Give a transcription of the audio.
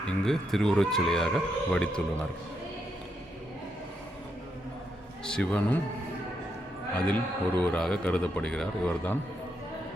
இங்கு திருவுருவச் சிலையாக வடித்துள்ளனர். சிவனும் அதில் ஒருவராக கருதப்படுகிறார். இவர்தான்.